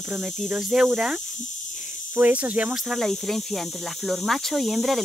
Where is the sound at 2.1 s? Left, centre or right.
Right.